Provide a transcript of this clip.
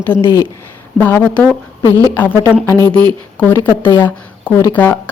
ఉంటుంది. బావతో పెళ్ళి అవ్వటం అనేది కోరికత్తయ్య, కోరిక.